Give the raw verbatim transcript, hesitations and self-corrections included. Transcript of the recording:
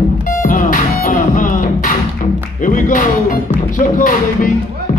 Uh, uh-huh. Here we go. Choco, baby.